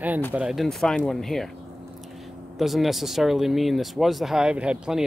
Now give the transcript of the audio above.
End, but I didn't find one here. Doesn't necessarily mean this was the hive. It had plenty